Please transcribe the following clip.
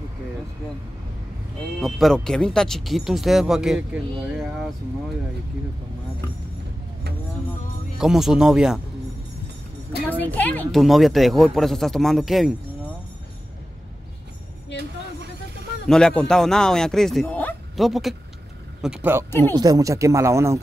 No, pero Kevin está chiquito, ustedes, ¿para qué? Que lo había dejado a su novia y quiso tomar. ¿Cómo su novia? ¿Cómo así, Kevin? Tu novia te dejó y por eso estás tomando, Kevin. No. ¿Y entonces por qué estás tomando? No le ha contado nada, doña Cristi. No. ¿Todo por qué? Pero usted mucha qué mala onda.